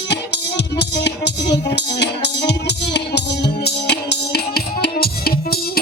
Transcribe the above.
(no speech)